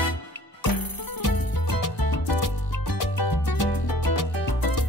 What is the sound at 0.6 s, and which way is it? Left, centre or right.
Music, left.